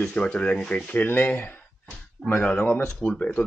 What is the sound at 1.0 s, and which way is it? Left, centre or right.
A man's voice, left.